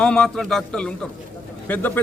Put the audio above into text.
మాత్రం డాక్టర్లు ఉంటారు. పెద్ద పెద్ద.